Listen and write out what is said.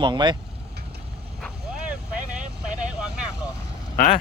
หม่องไหม โอ้ยไปไหนไปไหนวางน้ำหรอ ฮะ